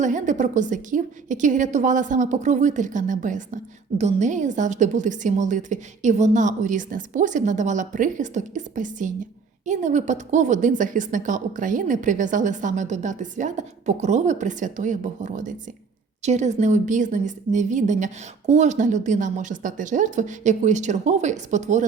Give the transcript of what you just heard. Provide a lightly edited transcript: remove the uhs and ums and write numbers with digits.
Легенди про козаків, яких рятувала саме покровителька небесна. До неї завжди були всі молитви, і вона у різний спосіб надавала прихисток і спасіння. І не випадково День захисника України прив'язали саме до дати свята Покрови Пресвятої Богородиці. Через необізнаність, невідання кожна людина може стати жертвою якоїсь чергової спотвореної.